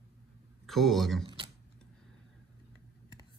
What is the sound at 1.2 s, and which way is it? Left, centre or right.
Keys jangling, right.